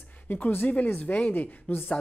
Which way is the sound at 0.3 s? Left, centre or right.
Left.